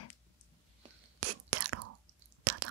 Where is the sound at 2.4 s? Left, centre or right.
Right.